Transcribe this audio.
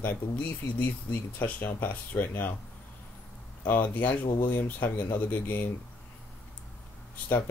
I believe he leads the league in touchdown passes right now. DeAngelo Williams having another good game, stepping